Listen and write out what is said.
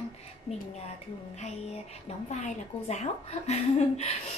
Mình thường hay đóng vai là cô giáo.